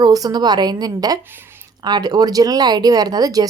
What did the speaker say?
Rose എന്ന് പറയുന്നുണ്ട്. Original ID വരുന്നത്.